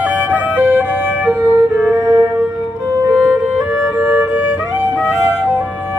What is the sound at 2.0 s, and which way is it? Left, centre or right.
Music, right.